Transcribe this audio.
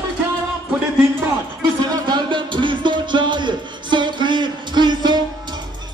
Put the thing back. Me say tell them please don't try it. So clean, clean so.